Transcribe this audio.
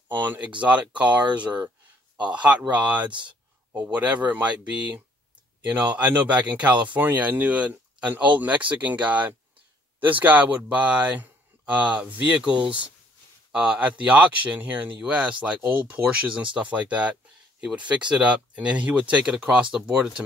on exotic cars or hot rods or whatever it might be. You know, I know back in California, I knew an old Mexican guy. This guy would buy vehicles at the auction here in the U.S., like old Porsches and stuff like that. He would fix it up, and then he would take it across the border to